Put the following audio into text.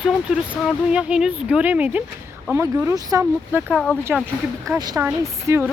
Türü sardunya henüz göremedim. Ama görürsem mutlaka alacağım. Çünkü birkaç tane istiyorum.